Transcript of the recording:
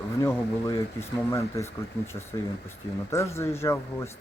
В нього були якісь моменти, скрутні часи, він постійно теж заїжджав в гості.